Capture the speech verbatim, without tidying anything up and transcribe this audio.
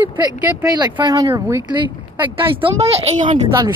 Get paid like five hundred weekly. Like, guys, don't buy an eight hundred dollar.